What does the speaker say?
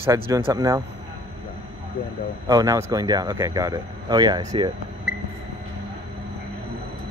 Side's doing something now? Yeah, going down. Oh, now it's going down. Okay, got it. Oh yeah, I see it.